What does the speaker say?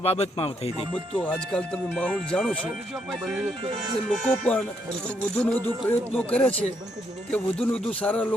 બાબતમાં થઈ હતી? બાબત તો આજકાલ તમે માહોલ જાણો છો કે લોકો પણ વધુ ને વધુ પ્રયત્નો કરે છે કે વધુ ને વધુ સારા લોકો.